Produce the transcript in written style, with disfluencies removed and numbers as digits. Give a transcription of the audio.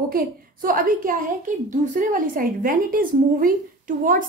Okay, सो अभी क्या है कि दूसरे वाली side when it is moving towards